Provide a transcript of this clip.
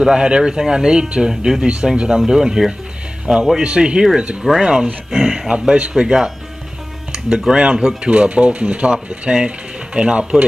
That I had everything I need to do these things that I'm doing here. What you see here is the ground. I've basically got the ground hooked to a bolt in the top of the tank, and I'll put